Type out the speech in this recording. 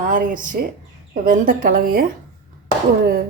ஆறிடுச்சு. இப்போ வெந்த கலவையை ஒரு